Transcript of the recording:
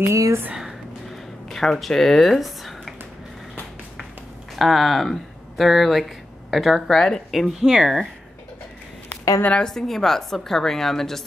These couches, they're like a dark red in here. And then I was thinking about slipcovering them and just